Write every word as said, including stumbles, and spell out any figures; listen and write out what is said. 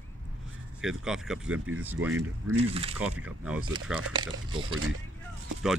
Okay, the coffee cup is empty. This is going into, we're gonna use the coffee cup now as the trash receptacle for the Dodge.